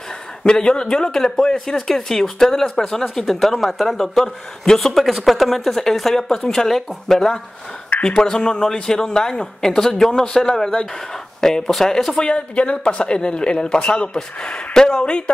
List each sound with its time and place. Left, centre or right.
0.4 s speech: left
1.1 s speech: centre
4.9 s speech: centre
8.0 s speech: left
12.3 s speech: left; by 15.0 s centre
15.0 s speech: left